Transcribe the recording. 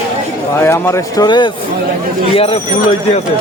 ভাই আমার স্টোরেজ ক্লিয়ারে ফুল হইতে আছে।